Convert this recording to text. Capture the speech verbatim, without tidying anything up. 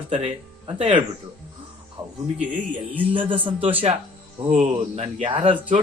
ಮಾಡ್ತಾರೆ ಅಂತ ಹೇಳ್ಬಿಟ್ರು. ಅವನಿಗೆ ಎಲ್ಲಿಲ್ಲದ ಸಂತೋಷ. ಓ, ನನ್ಗೆ ಯಾರಾದ್ರು ಚೋಟ್.